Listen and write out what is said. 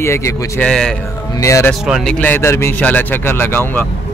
है कि कुछ है नया रेस्टोरेंट निकला है, इधर भी इंशाल्लाह चक्कर लगाऊंगा।